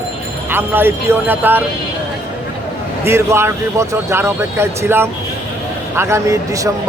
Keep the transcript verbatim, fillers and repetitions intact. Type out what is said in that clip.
আমরা এই প্রিয় নেতার দীর্ঘ আটটি বছর যার অপেক্ষায় ছিলাম, আগামী ডিসেম্বর।